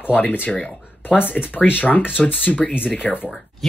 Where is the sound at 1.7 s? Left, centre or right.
Left.